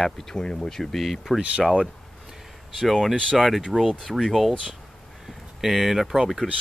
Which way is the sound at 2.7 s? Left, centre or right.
Centre.